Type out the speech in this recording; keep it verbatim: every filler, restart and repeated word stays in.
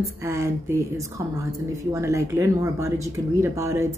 and there is Comrades. And if you want to like learn more about it, you can read about it.